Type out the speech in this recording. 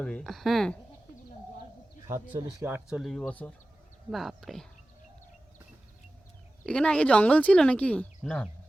হ্যাঁ। 47 কি 48 বছর। বাপরে, এখানে আগে জঙ্গল ছিল নাকি? না।